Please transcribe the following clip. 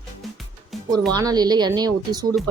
ஒரு வாணலியில் எண்ணெயை ஊற்றி சூடு.